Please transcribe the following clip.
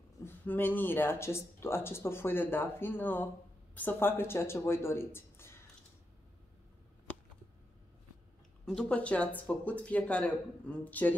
Menirea acestor foi de dafin să facă ceea ce voi doriți. După ce ați făcut fiecare.